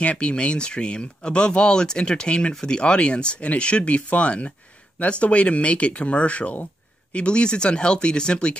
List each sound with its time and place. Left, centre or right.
0.0 s speech: centre